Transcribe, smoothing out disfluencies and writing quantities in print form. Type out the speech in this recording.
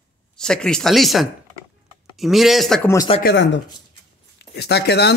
Se cristalizan. Y mire esta como está quedando. Está quedando.